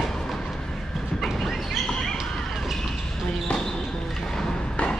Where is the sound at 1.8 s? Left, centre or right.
Centre.